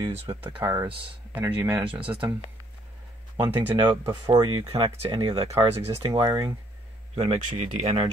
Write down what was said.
Use with the car's energy management system. One thing to note, before you connect to any of the car's existing wiring, you want to make sure you de-energize.